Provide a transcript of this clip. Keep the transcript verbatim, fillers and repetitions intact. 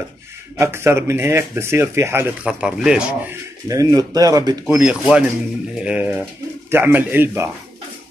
أكثر من هيك بصير في حالة خطر. ليش؟ لأنه الطيرة بتكون يا اخواني من آه تعمل قلبها.